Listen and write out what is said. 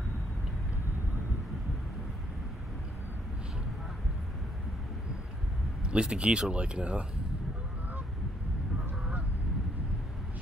At least the geese are liking it, huh?